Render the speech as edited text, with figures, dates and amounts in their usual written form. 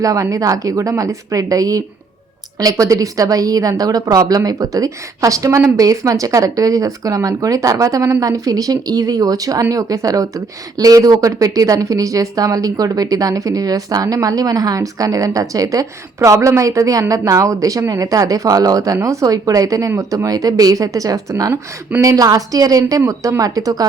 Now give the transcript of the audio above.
అవన్నీ తాకి కూడా మళ్ళీ స్ప్రెడ్ అయ్యి లేకపోతే డిస్టర్బ్ అయ్యి ఇదంతా కూడా ప్రాబ్లం అయిపోతుంది. ఫస్ట్ మనం బేస్ మంచిగా కరెక్ట్గా చేసేసుకున్నాం అనుకోండి, తర్వాత మనం దాన్ని ఫినిషింగ్ ఈజీ ఇవ్వచ్చు, అన్నీ ఒకేసారి అవుతుంది. లేదు ఒకటి పెట్టి దాన్ని ఫినిష్ చేస్తా, మళ్ళీ ఇంకోటి పెట్టి దాన్ని ఫినిష్ చేస్తా అంటే మళ్ళీ మన హ్యాండ్స్ కానీ ఏదైనా టచ్ అయితే ప్రాబ్లం అవుతుంది అన్నది నా ఉద్దేశం. నేనైతే అదే ఫాలో అవుతాను. సో ఇప్పుడైతే నేను మొత్తం అయితే బేస్ అయితే చేస్తున్నాను. నేను లాస్ట్ ఇయర్ ఏంటంటే మొత్తం మట్టితో.